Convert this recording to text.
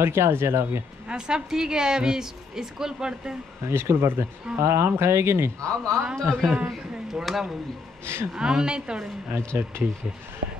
और क्या हाल चाल है आपके? हाँ, सब ठीक है। अभी स्कूल पढ़ते हैं। हाँ, स्कूल पढ़ते हैं। और आम खाए कि नहीं? आम तो अभी तोड़ना भूल। आम नहीं तोड़े। अच्छा, ठीक है।